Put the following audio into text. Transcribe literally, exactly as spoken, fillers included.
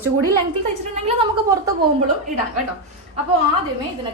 കുറച്ചുകൂടി ലെങ്ത്തിൽ തയ്ച്ചിട്ടുണ്ടെങ്കിൽ നമുക്ക് പുറത്ത് പോകുമ്പോഴും ഇടാം കേട്ടോ. അപ്പോൾ ആദ്യമേ ഇതിനെ.